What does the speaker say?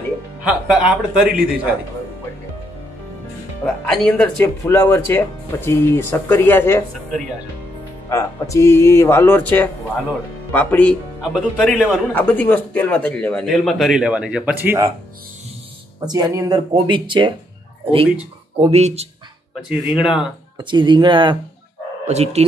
હા, આપણે તરી લીધી છે. હવે આની અંદર છે ફુલાવર છે, પછી સક્કરિયા છે. સક્કરિયા છે. હા, પછી વાલોર છે. વાલોર, પાપડી. આ બધું તરી લેવાનું ને? આ બધી વસ્તુ તેલમાં તરી લેવાની. તેલમાં તરી લેવાની છે. પછી? હા, પછી આની અંદર કોબીજ છે. કોબીજ. કોબીજ, પછી રીંગણા, પછી રીંગણા, પછી.